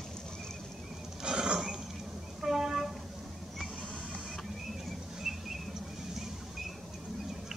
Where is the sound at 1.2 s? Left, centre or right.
Centre.